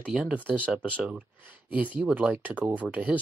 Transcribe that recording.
At the end of this episode, if you would like to go over to his